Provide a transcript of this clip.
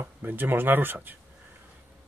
Będzie można ruszać.